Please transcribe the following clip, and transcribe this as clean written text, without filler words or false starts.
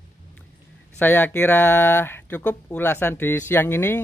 Saya kira cukup ulasan di siang ini.